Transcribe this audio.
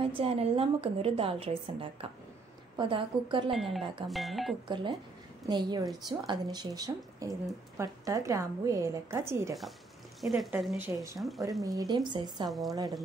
Channel നമുക്കിന്നൊരു dal rice ഉണ്ടാക്കാം. അപ്പോൾ അതാ കുക്കറിലാണ് ഞാൻ ഉണ്ടാക്കാൻ പോകുന്നത്. കുക്കറിൽ നെയ്യ് ഒഴിച്ചു. അതിനുശേഷം പട്ട, ഗ്രാമ്പു, ഏലക്ക, ജീരകം ഇതിട്ടതിന് ശേഷം ഒരു മീഡിയം സൈസ് സവോള.